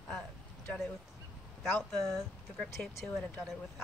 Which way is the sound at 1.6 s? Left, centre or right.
Centre.